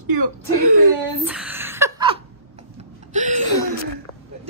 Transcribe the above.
Cute. Tape in.